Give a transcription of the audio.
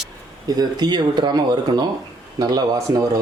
இதை தீயை விட்டுறாமல் வறுக்கணும், நல்லா வாசனை வர.